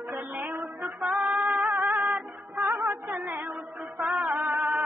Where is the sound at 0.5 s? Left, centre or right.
Right.